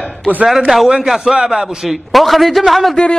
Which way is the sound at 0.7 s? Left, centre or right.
Centre.